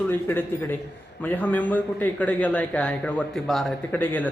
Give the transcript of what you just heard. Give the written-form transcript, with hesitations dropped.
इकडे तिकडे, म्हणजे हा मेंबर कुठे इकडे गेलाय का, इकडे वरती बार आहे तिकडे गेला.